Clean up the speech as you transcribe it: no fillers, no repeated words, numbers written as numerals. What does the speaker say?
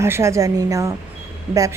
ভাষা জানি না।